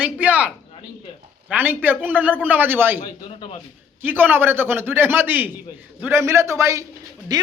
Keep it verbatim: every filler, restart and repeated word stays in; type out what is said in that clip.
Pair. Running pair. Running pair, কোনটা নর কোনটা মাদি ভাই? ভাই, দোনোটা মাদি। কি কোন আবার এতক্ষণে দুইটাই মাদি? জি ভাই। দুইটাই মিলে তো ভাই ডিম।